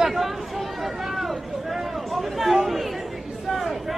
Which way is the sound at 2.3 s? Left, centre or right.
Centre.